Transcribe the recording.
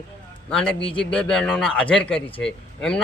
અને બીજી બે બહેનોને હાજર કરી છે. એમના.